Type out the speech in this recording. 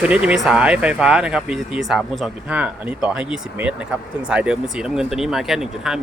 ชุดนี้จะมีสายไฟฟ้านะครับ BCT 3x2.5 อันนี้ต่อให้ 20 เมตรนะครับซึ่งสายเดิมเป็นสีน้ำเงินตัวนี้มาแค่ 1.5